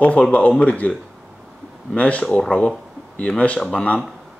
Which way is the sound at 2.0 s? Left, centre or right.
Left.